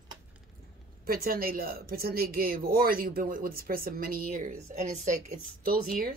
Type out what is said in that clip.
Pretend they love, pretend they give, or you've been with this person many years. And it's like, it's those years.